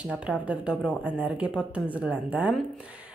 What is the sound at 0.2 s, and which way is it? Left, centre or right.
A woman's voice, centre.